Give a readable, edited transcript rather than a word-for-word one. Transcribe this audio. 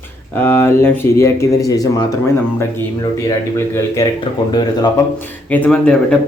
എല്ലാം ശരിയാക്കിയതിന് ശേഷം മാത്രമേ നമ്മുടെ ഗെയിമിലോട്ട് ഈ ഒരു അടിപൊളി ഗേൾ ക്യാരക്ടർ കൊണ്ടുവരത്തുള്ളൂ. അപ്പം ഗൈസ്,